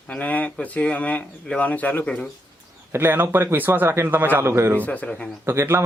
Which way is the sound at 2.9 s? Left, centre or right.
Right.